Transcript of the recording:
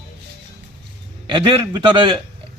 এদের ভিতরে।